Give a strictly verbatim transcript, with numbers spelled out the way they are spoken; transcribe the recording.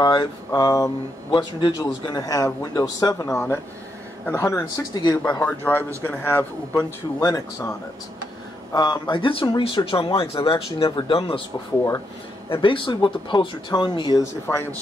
Um, Western Digital is gonna have Windows seven on it, and the hundred sixty gigabyte hard drive is gonna have Ubuntu Linux on it. Um, I did some research online because I've actually never done this before, and basically what the posts are telling me is if I